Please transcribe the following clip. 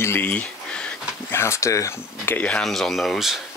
Have to get your hands on those.